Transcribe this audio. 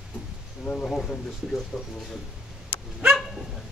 And then the whole thing just dressed up a little bit.